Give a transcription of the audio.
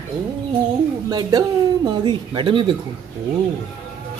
ओ madam आ गई। Madam ये देखो, ओ।